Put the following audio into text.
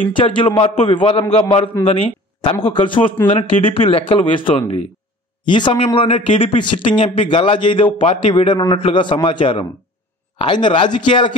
ఇన్ఛార్జీల మార్పు వివాదంగా మారుతుందని, తమకు కలిసి వస్తుందని టీడీపీ లెక్కలు వేస్తోంది. ఈ సమయంలోనే TDP sitting MP Galla Jayadev party వీడనున్నట్లుగా సమాచారం. ఆయన రాజకీయాలకి